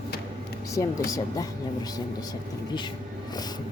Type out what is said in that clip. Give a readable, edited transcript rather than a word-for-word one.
70, да? Євро 70 там більше.